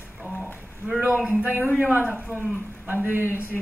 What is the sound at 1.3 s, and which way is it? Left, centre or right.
A man's voice, right.